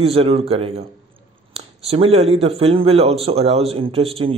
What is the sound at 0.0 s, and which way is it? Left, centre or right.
Speech, right.